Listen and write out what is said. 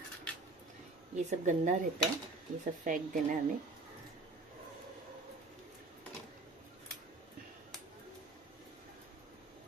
ये सब गंदा रहता है, ये सब फेंक देना है हमें।